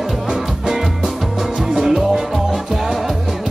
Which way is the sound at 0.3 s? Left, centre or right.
Centre.